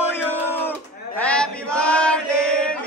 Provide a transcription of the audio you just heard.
You, happy birthday.